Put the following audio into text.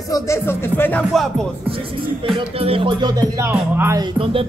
Esos de esos que suenan guapos. Sí, pero te dejo yo del lado. Ay, ¿dónde?